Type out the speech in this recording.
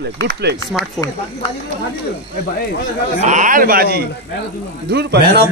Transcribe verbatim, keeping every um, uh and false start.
Good play. Smartphone. আর বাজি দূর। Man of.